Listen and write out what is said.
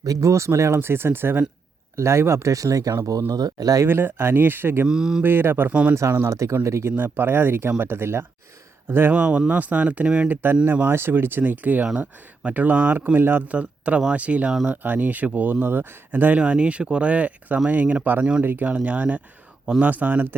Bigg Boss Malayalam season 7 live അപ്ഡേഷനിലേക്കാണ് പോകുന്നത്. ലൈവിൽ അനീഷ് ഗംഭീര പെർഫോമൻസാണ് നടത്തിക്കൊണ്ടിരിക്കുന്നത്, പറയാതിരിക്കാൻ പറ്റത്തില്ല. അദ്ദേഹം ആ ഒന്നാം സ്ഥാനത്തിന് വേണ്ടി തന്നെ വാശി പിടിച്ച് നിൽക്കുകയാണ്. മറ്റുള്ള ആർക്കുമില്ലാത്തത്ര വാശിയിലാണ് അനീഷ് പോകുന്നത്. എന്തായാലും അനീഷ് കുറേ സമയം ഇങ്ങനെ പറഞ്ഞുകൊണ്ടിരിക്കുകയാണ്, ഞാൻ ഒന്നാം സ്ഥാനത്തിന്.